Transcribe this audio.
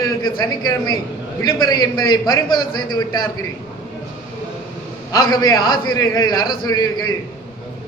சனிக்கிழமை விடுமுறை என்பதை பறிமுதல் செய்து விட்டார்கள். ஆகவே ஆசிரியர்கள், அரசு ஊழியர்கள்.